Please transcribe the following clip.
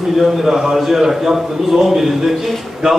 Milyon lira harcayarak yaptığımız 11 ildeki